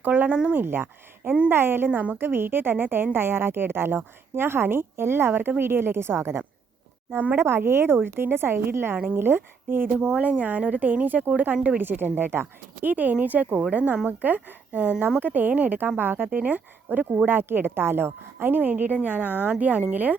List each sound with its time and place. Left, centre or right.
0.0 s a woman's voice: right
2.1 s a woman's voice: right
9.9 s a woman's voice: centre
10.2 s speech: right
11.5 s a woman's voice: right
11.8 s a woman's voice: right